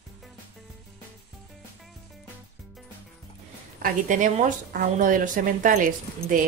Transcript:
Aquí tenemos a uno de los sementales de